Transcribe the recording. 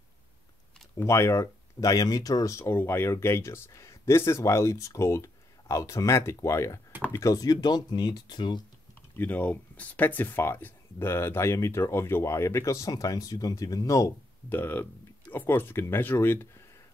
wire diameters or wire gauges. This is why it's called automatic wire, because you don't need to, you know, specify the diameter of your wire, because sometimes you don't even know the, of course you can measure it.